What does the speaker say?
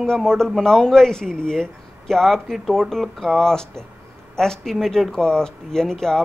Model बनाऊंगा इसीलिए कि आपकी total cost, estimated cost, यानी कि आप।